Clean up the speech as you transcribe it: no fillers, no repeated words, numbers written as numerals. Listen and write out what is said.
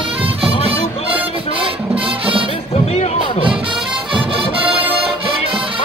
Our new Golden Majorette, Miss Tamia Arnold. The 21-year-old junior.